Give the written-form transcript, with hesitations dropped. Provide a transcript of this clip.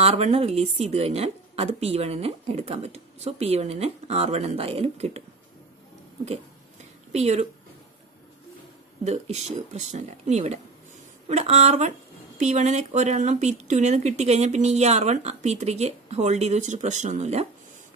R1 release ചെയ്ത് കഴിഞ്ഞാൽ അത് P1-ന് എടുക്കാൻ പറ്റും. സോ P1-ന് R1 എന്തായാലും കിട്ടും. ഓക്കെ, അപ്പൊ ഈ ഒരു ഇത് ഇഷ്യൂ പ്രശ്നമില്ല. ഇനി ഇവിടെ R1 P1-ന് ഒരെണ്ണം P2-ന് കിട്ടിക്കഴിഞ്ഞാൽ പിന്നെ ഈ R1 P3-ക്ക് ഹോൾഡ് ചെയ്ത് വെച്ചിട്ട് പ്രശ്നമൊന്നുമില്ല.